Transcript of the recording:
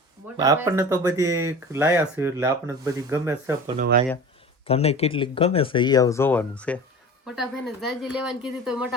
આપણને તો બધી લાયા છે એટલે આપણને તો બધી ગમે છે, પણ હવે અહીંયા તને કેટલી ગમે છે એ હવે જોવાનું છે. મોટા ભાઈને જાજી લેવાની કીધી તો મોટા.